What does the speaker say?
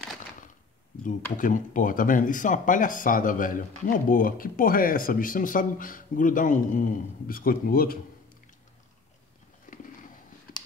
Do Pokémon. Porra, tá vendo? Isso é uma palhaçada, velho. Uma boa. Que porra é essa, bicho? Você não sabe grudar um biscoito no outro?